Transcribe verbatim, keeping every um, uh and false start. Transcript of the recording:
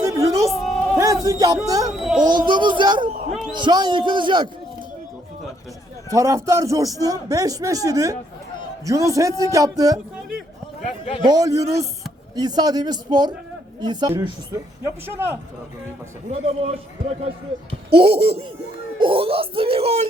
Yunus hat-trick yaptı. Olduğumuz yer şu an yıkılacak. Taraftar coştu. beş beş dedi. Yunus hat-trick yaptı. Gol Yunus. İsa Demirspor. İsa üçlüsü. Yapış ona. Burada boş. Bura kaçtı. Oo! O nasıl bir gol?